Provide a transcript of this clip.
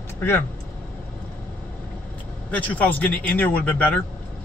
Again, bet you if I was getting it in there, would have been better.